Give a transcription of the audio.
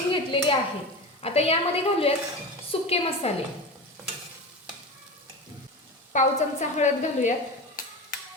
घेतलेली आहे. आता यामध्ये घालूयात सुके मसाले. पाव चमचा हळद घालूयात.